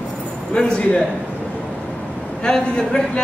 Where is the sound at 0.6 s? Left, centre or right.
Centre.